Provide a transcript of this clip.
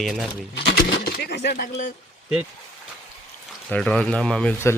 येणार रे. ते कशा टाकलं? तर ड्रोन जाम आम्ही उचलले.